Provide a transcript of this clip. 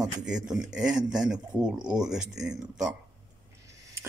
Keitto, niin eihän tänne kuulu oikeasti. Niin.